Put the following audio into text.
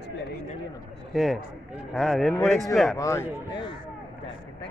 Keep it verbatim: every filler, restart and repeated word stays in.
হ্যাঁ হ্যাঁ, রেনবো এক্সপ্লেয়ার। ভাই।